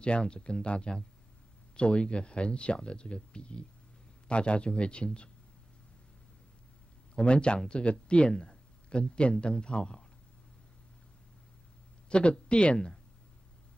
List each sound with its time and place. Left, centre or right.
0.3 s speech: left
7.2 s speech: left
8.3 s speech: left
12.1 s speech: left